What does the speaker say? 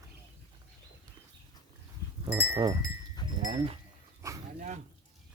Yan.